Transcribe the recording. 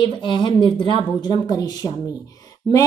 अहम निर्धना भोजनम करिष्यामि। मैं।